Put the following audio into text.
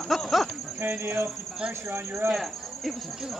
Okay, Neil, keep the pressure on. You're up. Yeah, it was.